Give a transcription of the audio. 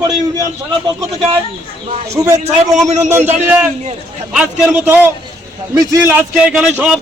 Union শাখার পক্ষ থেকে শুভেচ্ছা এবং অভিনন্দন জানিয়ে আজকের মতো মিছিল আজকে এখানে সমাপ্ত।